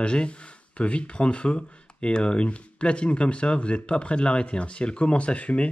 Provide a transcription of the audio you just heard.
Peut vite prendre feu et une platine comme ça, vous n'êtes pas prêt de l'arrêter, hein. Si elle commence à fumer,